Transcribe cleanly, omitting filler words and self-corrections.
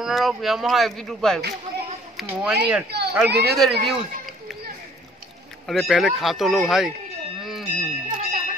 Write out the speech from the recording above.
Owner of Yamaha FZ25, 1 year. I'll give you the reviews. अरे पहले खा तो लो भाई।